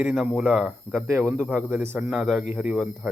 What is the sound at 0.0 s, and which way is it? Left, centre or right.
Speech, centre.